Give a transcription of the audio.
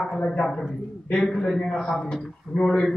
La jant bi dénk la ñi nga xam ni ñoo lay.